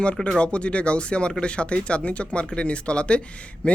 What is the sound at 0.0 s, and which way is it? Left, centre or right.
Speech, left.